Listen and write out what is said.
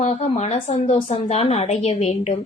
மனசந்தோஷம்தான் அடைய வேண்டும்.